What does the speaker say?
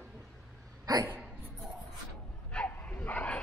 Hey.